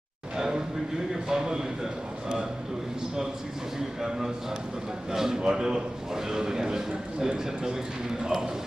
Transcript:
I would be giving a formal letter to install CCTV cameras as per the Whatever requirement. Election Commission. After.